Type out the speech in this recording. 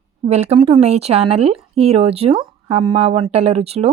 Welcome to my channel. ఈరోజు అమ్మ వంటల రుచిలో.